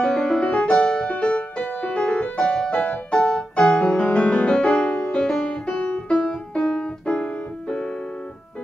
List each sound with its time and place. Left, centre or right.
0.0 s music: left
6.8 s piano: left